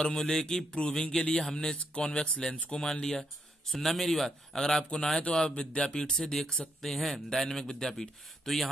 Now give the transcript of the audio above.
फॉर्मूले की प्रूविंग के लिए हमने इस कॉन्वेक्स लेंस को मान लिया। सुनना मेरी बात, अगर आपको ना आए तो आप विद्यापीठ से देख सकते हैं, डायनेमिक विद्यापीठ। तो यहाँ।